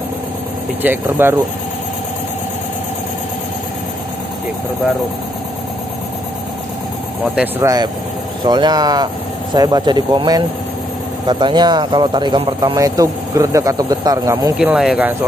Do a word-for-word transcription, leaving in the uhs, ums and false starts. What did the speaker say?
P C X terbaru. P C X terbaru. Mau test drive. Soalnya saya baca di komen katanya kalau tarikan pertama itu gerdek atau getar, nggak mungkin lah ya kan.